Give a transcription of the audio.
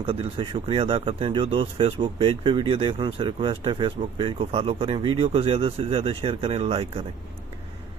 का दिल से शुक्रिया अदा करते हैं। जो दोस्त फेसबुक पेज पे वीडियो देख रहे हैं, उनसे रिक्वेस्ट है फेसबुक पेज को फॉलो करें, वीडियो को ज़्यादा से ज़्यादा शेयर करें, लाइक करें।